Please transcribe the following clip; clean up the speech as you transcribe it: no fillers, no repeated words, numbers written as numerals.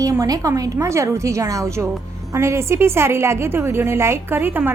એ મને કમેન્ટમાં જરૂરથી જણાવજો. અને રેસીપી સારી લાગે તો વિડીયોને લાઇક કરી તમારા